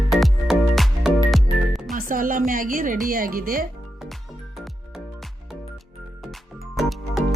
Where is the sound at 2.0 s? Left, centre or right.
Right.